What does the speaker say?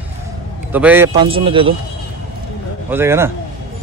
तो भाई, 500 में दे दो, हो जाएगा ना?